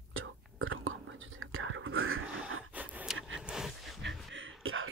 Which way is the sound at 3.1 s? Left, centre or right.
Right.